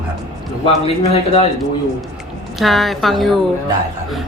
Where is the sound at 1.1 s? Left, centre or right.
Left.